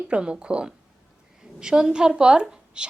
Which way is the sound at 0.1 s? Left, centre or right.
Centre.